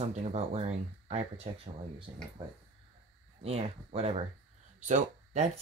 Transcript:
Something about wearing eye protection while using it, but yeah, whatever. So that's